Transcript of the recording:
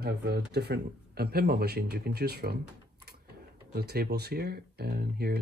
Have different pinball machines you can choose from. The tables here, and here.